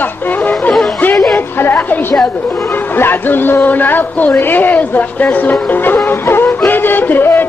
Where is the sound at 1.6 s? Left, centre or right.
Left.